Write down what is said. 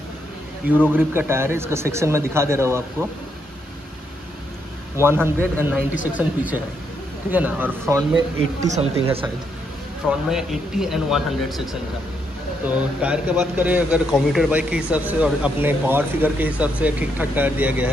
Eurogrip का tyre है, इसका सेक्शन मैं दिखा दे रहा हूँ आपको। 190 सेक्शन पीछे है, ठीक है ना। और फ्रंट में 80 समथिंग है शायद, फ्रंट में 80 एंड 100 सेक्शन का। तो टायर की बात करें अगर कम्यूटर बाइक के हिसाब से और अपने पावर फिगर के हिसाब से ठीक ठाक टायर दिया गया है।